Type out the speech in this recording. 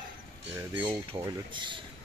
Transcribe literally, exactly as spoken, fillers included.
Uh, the old toilets.